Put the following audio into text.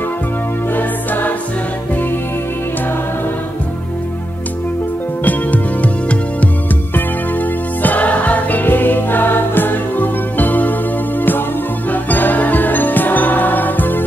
Besar setiamu. Saat kita berkumpul, Rohmu bekerja.